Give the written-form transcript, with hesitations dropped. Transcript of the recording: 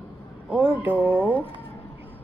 Although.